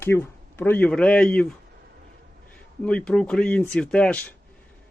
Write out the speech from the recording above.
Про євреїв, ну і про українців теж.